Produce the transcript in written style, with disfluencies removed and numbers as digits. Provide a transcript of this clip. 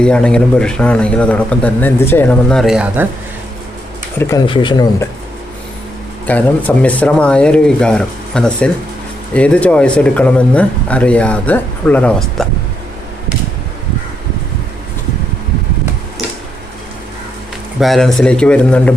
സ്ത്രീയാണെങ്കിലും പുരുഷനാണെങ്കിലും അതോടൊപ്പം തന്നെ എന്ത് ചെയ്യണമെന്ന് അറിയാതെ ഒരു കൺഫ്യൂഷനുണ്ട്. കാരണം സമ്മിശ്രമായ ഒരു വികാരം മനസ്സിൽ, ഏത് ചോയ്സ് എടുക്കണമെന്ന് അറിയാതെ ഉള്ളൊരവസ്ഥ. ബാലൻസിലേക്ക് വരുന്നുണ്ട്.